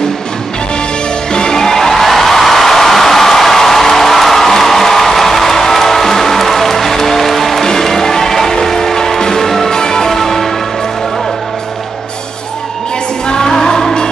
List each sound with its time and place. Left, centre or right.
1.3 s music: left; by 7.6 s centre
7.6 s music: centre
9.7 s music: left
10.0 s music: centre
13.3 s music: left